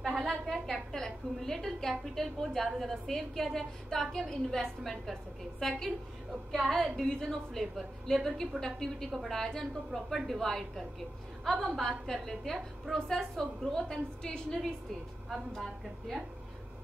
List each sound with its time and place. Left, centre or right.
0.2 s a sound: centre
0.7 s a woman's voice: centre
7.1 s a woman's voice: centre
7.5 s a woman's voice: centre
12.1 s a woman's voice: centre
15.2 s a woman's voice: centre